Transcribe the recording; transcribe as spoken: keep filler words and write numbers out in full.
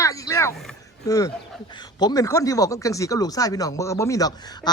อีกแล้วเออ ผมเป็นคนที่บอกกับจังสีกับลูกชายพี่น้องบ่บ่มีดอก